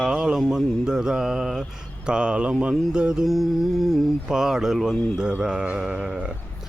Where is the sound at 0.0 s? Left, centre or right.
Centre.